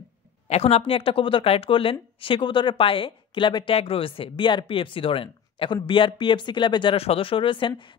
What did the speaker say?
এখন আপনি একটা কবুতর কালেক্ট করলেন, সেই কবুতরের পায়ে ক্লাবের ট্যাগ রয়েছে BRPFC ধরেন। এখন BRPFC ক্লাবের যারা সদস্য রয়েছেন